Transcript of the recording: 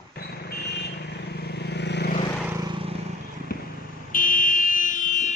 (no speech)